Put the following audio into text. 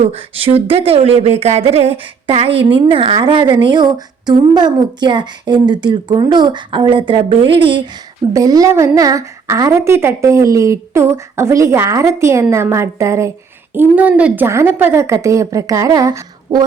ಶುದ್ಧತೆ ಉಳಿಯಬೇಕಾದರೆ ತಾಯಿ ನಿನ್ನ ಆರಾಧನೆಯು ತುಂಬ ಮುಖ್ಯ ಎಂದು ತಿಳ್ಕೊಂಡು ಅವಳ ಹತ್ರ ಬೇಡಿ ಬೆಲ್ಲವನ್ನು ಆರತಿ ತಟ್ಟೆಯಲ್ಲಿ ಇಟ್ಟು ಅವಳಿಗೆ ಆರತಿಯನ್ನು ಮಾಡ್ತಾರೆ. ಇನ್ನೊಂದು ಜಾನಪದ ಕಥೆಯ ಪ್ರಕಾರ.